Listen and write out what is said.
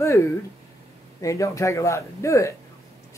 Food, and it don't take a lot to do it.